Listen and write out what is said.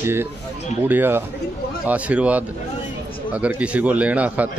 ये बुढ़िया आशीर्वाद अगर किसी को लेना खाते।